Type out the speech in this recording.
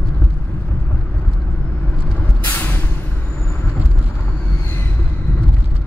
(no speech)